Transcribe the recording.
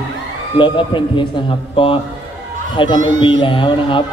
Love Apprentice นะครับ ก็ ใครทำ MV แล้วนะครับ